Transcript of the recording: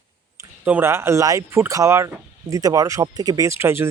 তোমরা live food খাবার দিতে পারো, সব থেকে বেস্ট হয় যদি।